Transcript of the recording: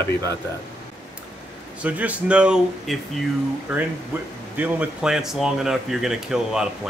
Happy about that. So just know if you are dealing with plants long enough, you're going to kill a lot of plants.